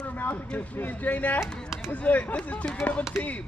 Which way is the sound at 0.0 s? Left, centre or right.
Left.